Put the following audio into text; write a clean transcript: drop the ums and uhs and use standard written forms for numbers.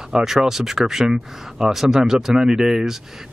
trial subscription, sometimes up to 90 days.